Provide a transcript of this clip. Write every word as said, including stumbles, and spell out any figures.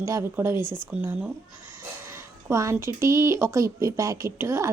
అవి కూడా వేసేసుకున్నాను. క్వాంటిటీ ఒక ఇప్పి ప్యాకెట్.